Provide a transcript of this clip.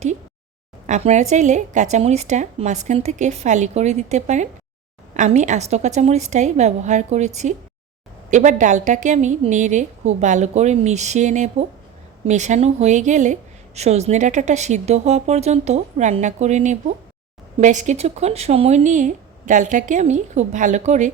আপনারা চাইলে কাঁচামরিচটা মাঝখান থেকে ফালি করে দিতে পারেন। আমি আস্ত কাঁচামরিচটাই ব্যবহার করেছি। এবার ডালটাকে আমি নেড়ে খুব ভালো করে মিশিয়ে নেব। মেশানো হয়ে গেলে সজনে ডাঁটাটা সিদ্ধ হওয়া পর্যন্ত রান্না করে নেব। বেশ কিছুক্ষণ সময় নিয়ে ডালটাকে আমি খুব ভালো করে